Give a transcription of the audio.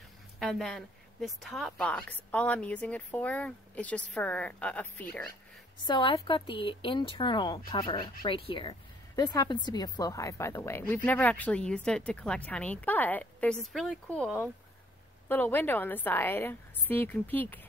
And then this top box, all I'm using it for is just for a feeder. So I've got the internal cover right here. This happens to be a Flohive, by the way. We've never actually used it to collect honey, but there's this really cool little window on the side so you can peek.